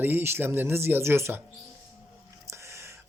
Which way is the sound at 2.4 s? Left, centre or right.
Right.